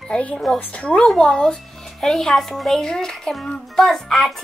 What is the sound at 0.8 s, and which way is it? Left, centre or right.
A child's voice, centre.